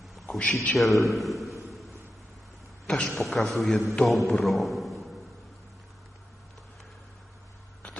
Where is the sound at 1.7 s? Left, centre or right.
Centre.